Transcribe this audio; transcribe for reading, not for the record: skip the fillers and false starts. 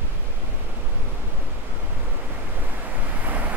(no speech)